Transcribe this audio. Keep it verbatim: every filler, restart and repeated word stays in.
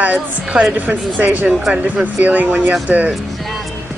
It's quite a different sensation, quite a different feeling when you have to.